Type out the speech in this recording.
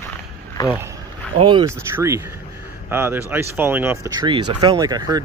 Oh, it was the tree. There's ice falling off the trees. I felt like I heard